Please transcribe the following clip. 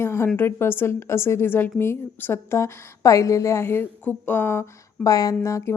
100% असे रिझल्ट मी स्वतः पाहिलेले आहे. खूप बायांना किंवा.